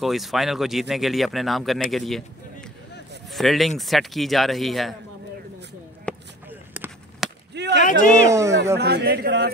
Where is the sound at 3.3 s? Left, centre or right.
Centre.